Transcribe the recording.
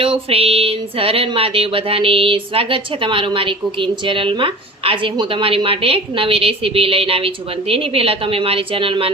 Hello friends, Har Har Mahadev બધાને. સ્વાગત છે તમારું મારી કુકિંગ ચેનલમાં. આજે હું તમારી માટે એક નવી રેસીપી લઈને આવી છું, પણ તેની પહેલાં તમે મારી ચેનલમાં